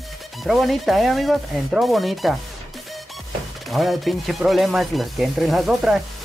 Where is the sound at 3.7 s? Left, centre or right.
Centre.